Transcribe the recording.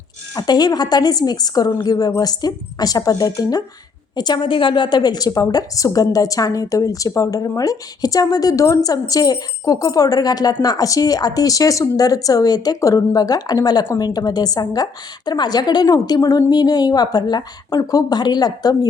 आता हे हातानेच मिक्स करून घेऊ व्यवस्थित अशा पद्धतीनं. याच्यामध्ये घालू आता वेलची पावडर, सुगंध छान येतो वेलची पावडरमुळे. ह्याच्यामध्ये 2 चमचे कोको पावडर घातलात ना, अशी अतिशय सुंदर चव येते. करून बघा आणि मला कमेंटमध्ये सांगा. तर माझ्याकडे नव्हती म्हणून मी नाही वापरला, पण खूप भारी लागतं. मी.